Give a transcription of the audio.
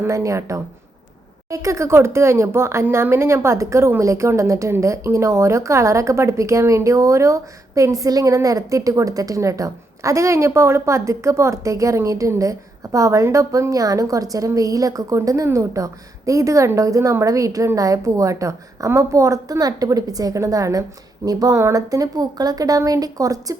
തന്നെയാട്ടോ. കേക്കൊക്കെ കൊടുത്തു കഴിഞ്ഞപ്പോൾ അന്നാമിനെ ഞാൻ പതുക്കെ റൂമിലേക്ക് കൊണ്ടുവന്നിട്ടുണ്ട്. ഇങ്ങനെ ഓരോ കളറൊക്കെ പഠിപ്പിക്കാൻ വേണ്ടി ഓരോ പെൻസിൽ ഇങ്ങനെ നിരത്തിയിട്ട് കൊടുത്തിട്ടുണ്ട് കേട്ടോ. അത് കഴിഞ്ഞപ്പോൾ അവൾ പതുക്കെ പുറത്തേക്ക് ഇറങ്ങിയിട്ടുണ്ട്. അപ്പോൾ അവളുടെ ഒപ്പം ഞാനും കുറച്ചു നേരം വെയിലൊക്കെ കൊണ്ട് നിന്നു കേട്ടോ. ഇത് കണ്ടോ, ഇത് നമ്മുടെ വീട്ടിലുണ്ടായ പൂവാട്ടോ. അമ്മ പുറത്ത് നട്ട് പിടിപ്പിച്ചേക്കണതാണ്. ഇനിയിപ്പോൾ ഓണത്തിന് പൂക്കളൊക്കെ ഇടാൻ വേണ്ടി കുറച്ച്